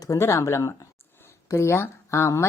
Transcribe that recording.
ఉంది రాములమ్మ. ప్రియా, ఆ అమ్మాయి.